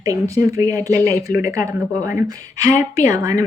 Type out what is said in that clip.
Tension free ആയിട്ടുള്ള ലൈഫിലൂടെ കടന്നു പോകാനും ഹാപ്പി ആവാനും.